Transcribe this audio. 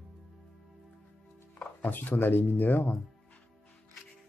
Ensuite, on a les mineurs.